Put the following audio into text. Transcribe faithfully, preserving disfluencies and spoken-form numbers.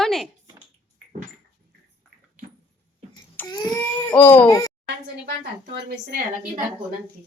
कोण आहे? ओ. माणसाने बांधा तर मी श्रेयाला की दाखवून आणते.